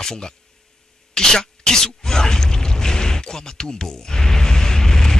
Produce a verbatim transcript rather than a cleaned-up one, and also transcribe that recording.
Afunga. Kisha kisu kwa matumbo.